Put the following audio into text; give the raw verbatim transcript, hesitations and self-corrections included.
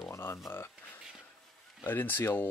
One on. Uh, I didn't see a